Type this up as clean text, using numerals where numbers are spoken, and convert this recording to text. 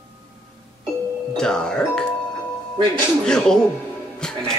Dark. Red. Oh.